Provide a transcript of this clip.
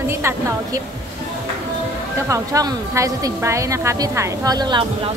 ที่ตัดต่อคลิป เจ้าของช่องไทยสติกไบรท์นะคะที่ถ่ายทอดเรื่องราวของเรา